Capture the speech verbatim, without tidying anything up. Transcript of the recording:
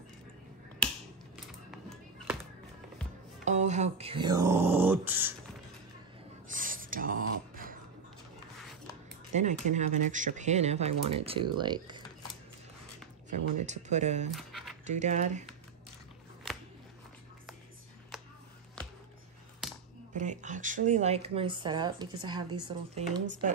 Oh, how cute. Stop. Then I can have an extra pin if I wanted to, like, if I wanted to put a doodad. But I actually like my setup because I have these little things, but